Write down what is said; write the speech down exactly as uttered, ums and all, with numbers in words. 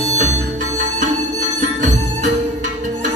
(no speech)